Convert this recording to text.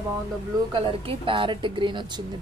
బాగుందో. బ్లూ కలర్కి parrot green వచ్చింది.